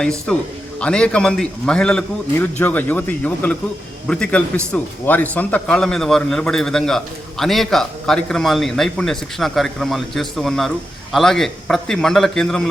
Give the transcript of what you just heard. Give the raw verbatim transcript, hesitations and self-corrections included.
ఇస్తూ అనేక మంది మహిళలకు, నిరుద్యోగ యువతి యువకులకు భృతి కల్పిస్తూ వారి సొంత కాళ్ల మీద వారు నిలబడే విధంగా అనేక కార్యక్రమాల్ని, నైపుణ్య శిక్షణా కార్యక్రమాలను చేస్తూ ఉన్నారు. అలాగే ప్రతి మండల కేంద్రంలో.